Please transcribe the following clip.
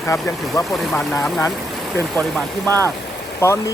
ครับยังถือว่าปริมาณน้ำนั้นเป็นปริมาณที่มาก ตอนนี้